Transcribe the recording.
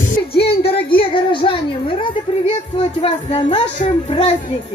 День, дорогие горожане! Мы рады приветствовать вас на нашем празднике.